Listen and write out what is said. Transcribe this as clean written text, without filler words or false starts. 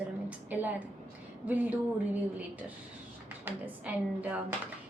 ಎಲ್ಲ ಇದೆ. Will do review later on this. And.